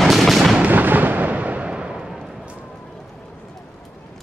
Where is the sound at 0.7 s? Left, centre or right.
Right; by 2.1 s centre.